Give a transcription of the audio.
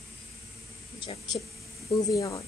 Just keep moving on.